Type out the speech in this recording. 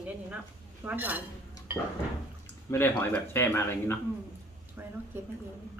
เดี๋ยวนี้เนาะหวานหวาน ไม่ได้หอยแบบแช่มาอะไรอย่างงี้เนาะ หอยเนาะเก็บมาเอง